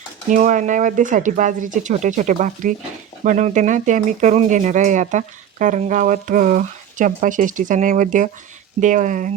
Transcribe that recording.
नैवेद्यासाठी बाजरीचे छोटे छोटे भाकरी बनवते ना, त्या मी करून घेणार आहे आता, कारण गावात चंपाषष्ठीचा नैवेद्य.